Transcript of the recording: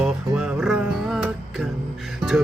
อกว่ารักกัน เธอ